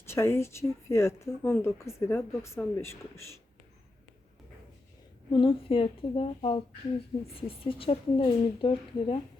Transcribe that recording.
Çayı için fiyatı 19 lira 95 kuruş. Bunun fiyatı da 600 cc çapında 24 lira.